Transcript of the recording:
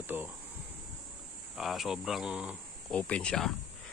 Ito, sobrang open siya.